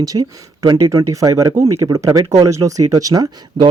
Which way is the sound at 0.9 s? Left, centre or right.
Right.